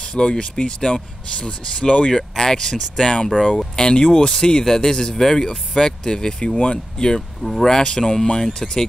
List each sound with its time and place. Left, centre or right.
0.0 s speech: left
1.9 s speech: left
2.1 s speech: centre
7.4 s speech: centre
7.7 s speech: centre